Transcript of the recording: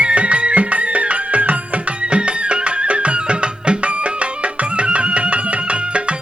(no speech)